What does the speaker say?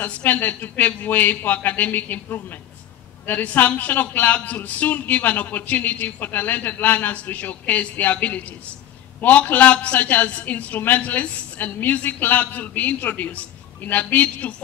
Suspended to pave way for academic improvements. The resumption of clubs will soon give an opportunity for talented learners to showcase their abilities. More clubs such as instrumentalists and music clubs will be introduced in a bid to